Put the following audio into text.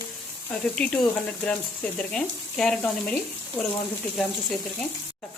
50 to 100 grams சேர்த்துருக்கேன். கேரட்டும் அதே மாதிரி ஒரு 150 கிராம்ஸ் சேர்த்துருக்கேன்.